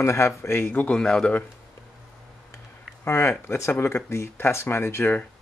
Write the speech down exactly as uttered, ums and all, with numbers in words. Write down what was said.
I'm gonna have a Google now though. Alright, let's have a look at the task manager.